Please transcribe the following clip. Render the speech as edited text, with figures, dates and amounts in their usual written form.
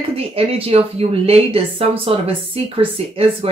Look at the energy of you ladies. Some sort of a secrecy is going.